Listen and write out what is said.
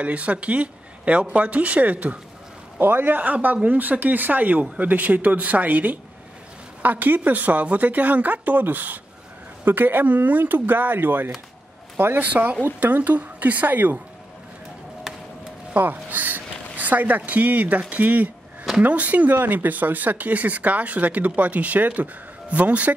Olha, isso aqui é o porta-enxerto. Olha a bagunça que saiu. Eu deixei todos saírem. Aqui, pessoal, eu vou ter que arrancar todos, porque é muito galho, olha. Olha só o tanto que saiu. Ó, sai daqui, daqui. Não se enganem, pessoal. Isso aqui, esses cachos aqui do porta-enxerto vão secar.